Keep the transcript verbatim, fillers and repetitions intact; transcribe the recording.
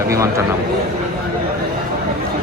বিমানটার নাম।